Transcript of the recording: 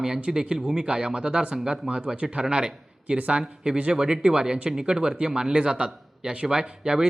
यांची देखील भूमिका या मतदारसंघात महत्त्वाची ठरणार आहे. किरसान हे विजय वडेट्टीवार यांचे निकटवर्तीय मानले जातात. याशिवाय यावेळी